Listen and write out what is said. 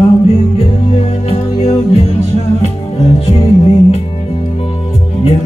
照片跟月亮又延长了距离。